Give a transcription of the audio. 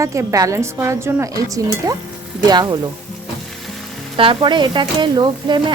Balance করার জন্য এই চিনিটা দেওয়া হলো। তারপরে এটাকে লো ফ্লেমে